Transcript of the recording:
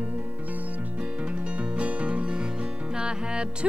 And I had